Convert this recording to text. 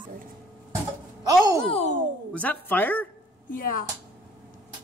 Oh! Was that fire? Yeah.